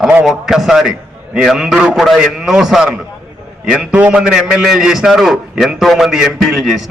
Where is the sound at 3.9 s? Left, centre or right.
Centre.